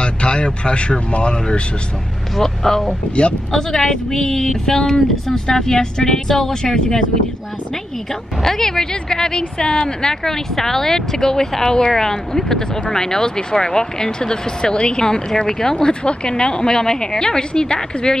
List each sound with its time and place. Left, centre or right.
0.0 s speech: left
2.3 s speech: centre
6.6 s speech: left
8.4 s speech: centre
15.8 s speech: left